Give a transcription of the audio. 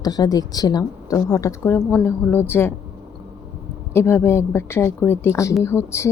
দেখছিলাম, তো হঠাৎ করে মনে হলো যে এভাবে একবার ট্রাই করে দেখি। আমি হচ্ছে।